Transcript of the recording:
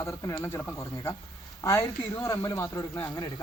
പാത്രത്തിന്റെ എണ്ണം ചിലപ്പം കുറഞ്ഞേക്കാം. 1200 ml മാത്രം എടുക്കണേ അങ്ങനെ എടുക്കാം.